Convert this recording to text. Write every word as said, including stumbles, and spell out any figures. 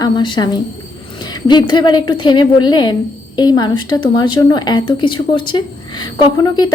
আমার স্বামী। বৃদ্ধ এবার একটু থেমে বললেন, এই মানুষটা তোমার জন্য এত কিছু করছে, কখনো কি?